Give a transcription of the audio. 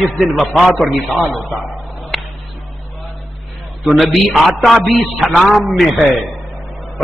जिस दिन वफात और विसाल होता है। तो नबी आता भी सलाम में है।